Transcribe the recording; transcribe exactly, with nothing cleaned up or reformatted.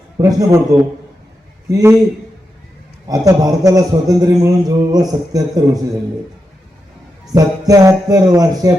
प्रश्न पडतो की आता भारताला स्वातंत्र्य मिळून जवळजवळ सत्याहत्तर वर्ष झाली आहेत. सत्याहत्तर वर्षा.